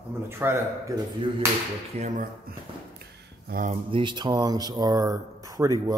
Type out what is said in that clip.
I'm going to try to get a view here for a camera. These tongs are pretty well.